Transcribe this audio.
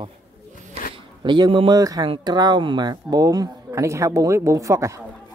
ឥឡូវយើងមើលខាងក្រោមបាទបូមអានេះគេហៅបូមអីបូមហ្វុកហ៎។